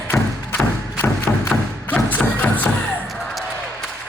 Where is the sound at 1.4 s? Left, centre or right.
Left.